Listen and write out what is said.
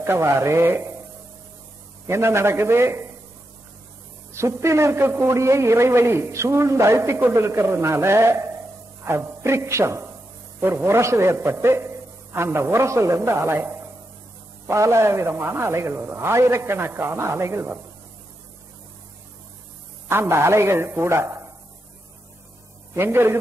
தக்கவாறு என்ன நடக்குது? சுற்றில் இருக்கக்கூடிய இறைவழி சூழ்ந்து அழுத்திக் கொண்டிருக்கிறதுனால பிரிக்ஷன், ஒரு உரசல் ஏற்பட்டு அந்த உரசல் இருந்து அலை, பல விதமான அலைகள் வரும், ஆயிரக்கணக்கான அலைகள் வரும். அந்த அலைகள் கூட எங்க இருக்கு?